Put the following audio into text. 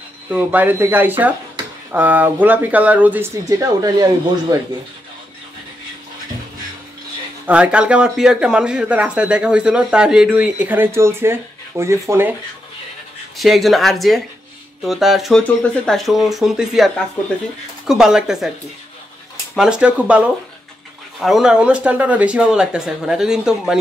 তো বাইরে থেকে আইসা গোলাপি কালার রোজ স্টিক যেটা, ওটা নিয়ে আমি বসবো আর কি। আর কালকে আমার প্রিয় একটা মানুষের সাথে রাস্তায় দেখা হয়েছিল, তার রেডিও এখানে চলছে, ওই যে ফোনে, সে একজন আরজে, তো তার শো চলতেছে, তার শো শুনতেছি আর কাজ করতেছি, খুব ভালো লাগতেছে আর কি। মানুষটাও খুব ভালো, আর ওনার অনুষ্ঠানটা বেশি ভালো লাগতেছে এখন। এতদিন তো মানে।